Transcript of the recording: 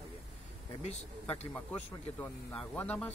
Εμείς θα κλιμακώσουμε και τον αγώνα μας.